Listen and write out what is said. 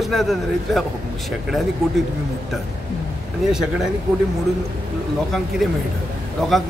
प्रश्न येता न्ही, इतले शेंकड्यांनी कोटी तुमी मोडटात आनी हे शेंकड्यांनी कोटी मोडून लोकांक कितें मेळटा? लोकांक.